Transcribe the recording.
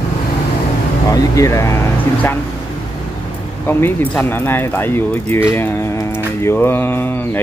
Còn dưới kia là sim xanh, có miếng sim xanh ở nay tại vừa nghỉ.